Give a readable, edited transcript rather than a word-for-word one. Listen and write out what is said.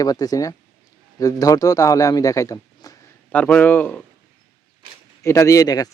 পারতেছি না, যদি ধরতো তাহলে আমি দেখাইতাম, তারপরেও এটা দিয়ে দেখাচ্ছি।